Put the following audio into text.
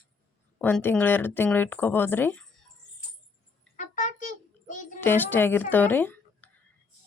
1 ತಿಂಗಳು 2 ತಿಂಗಳು ಇಟ್ಕೋಬೋದು ರೀ. ಟೇಸ್ಟಿಯಾಗಿರ್ತಾವೆ ರೀ.